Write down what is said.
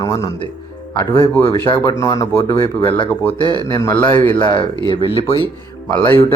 అని ఉంది. అటువైపు విశాఖపట్నం అన్న బోర్డు వైపు వెళ్ళకపోతే నేను మళ్ళీ ఇలా వెళ్ళిపోయి మళ్ళీ.